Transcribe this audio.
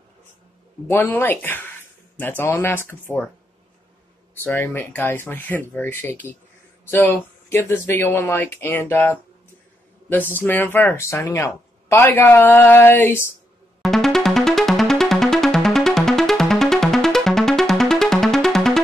One like. That's all I'm asking for. Sorry, guys, my hand's very shaky. So, give this video one like, and this is Man on Fire signing out. Bye, guys!